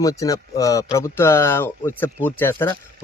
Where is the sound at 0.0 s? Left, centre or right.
Centre.